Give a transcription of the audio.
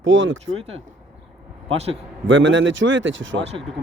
Пункт. Чуєте? Ваших Ви мене не чуєте чи що? Ваших документів.